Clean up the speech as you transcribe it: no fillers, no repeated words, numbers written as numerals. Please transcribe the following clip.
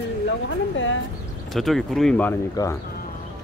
라고 하는데. 저쪽이 구름이 많으니까.